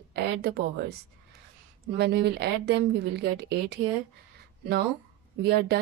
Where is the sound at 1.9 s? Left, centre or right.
Right.